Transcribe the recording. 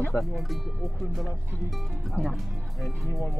Anyone been to Auckland the last 2 weeks? No. And anyone